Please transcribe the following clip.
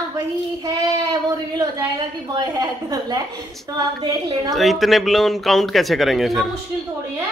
वही है, वो रिवील हो जाएगा कि बॉय है गर्ल है, तो आप देख लेना। तो इतने बलून काउंट कैसे करेंगे फिर? मुश्किल थोड़ी है।